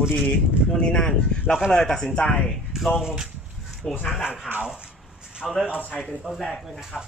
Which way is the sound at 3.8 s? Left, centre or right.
Centre.